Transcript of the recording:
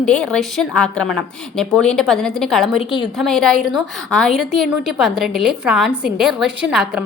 Russian ആക്രമണം. നെപ്പോളിയന്റെ പതനത്തിന് കളമൊരുക്കിയ യുദ്ധമേതായിരുന്നു? 1812 ഫ്രാൻസിന്റെ Russian ആക്രമണം.